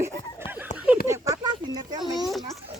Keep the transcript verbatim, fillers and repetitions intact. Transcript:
পাতলা চিনে তেল নাই কিছু না।